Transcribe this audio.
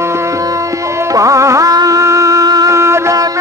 ಪಾರ.